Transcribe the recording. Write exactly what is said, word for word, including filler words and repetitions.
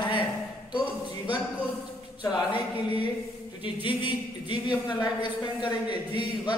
है। तो जीवन को चलाने के लिए, क्योंकि जीवी जीवी अपना लाइफ स्पेंड करेंगे, जीवन।